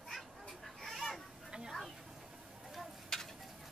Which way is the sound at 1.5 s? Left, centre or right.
Centre.